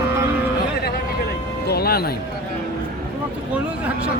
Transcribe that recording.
তলা নাই। তোমার তো কোনো 100।